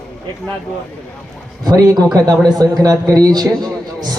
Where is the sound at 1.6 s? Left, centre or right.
Right.